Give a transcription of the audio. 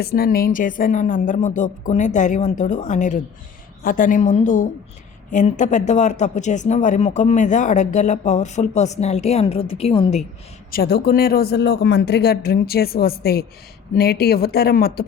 చేసినా నేను చేశాను అని అందరి ముందు ఒప్పుకునే ధైర్యవంతుడు అనిరుద్. అతని ముందు ఎంత పెద్దవారు తప్పు చేసినా వారి ముఖం మీద అడగగల పవర్ఫుల్ పర్సనాలిటీ అనిరుద్ధ్కి ఉంది. చదువుకునే రోజుల్లో ఒక మంత్రిగారు డ్రింక్ చేసి వస్తే నేటి యువతరం మత్తు.